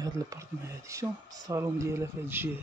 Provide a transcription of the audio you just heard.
هاد l'appartement هادي. شوف الصالون ديالها في هاد الجهة.